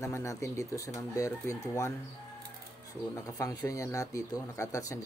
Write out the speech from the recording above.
Naman natin dito sa number 21. So naka-function yan lahat dito, naka-attach yan.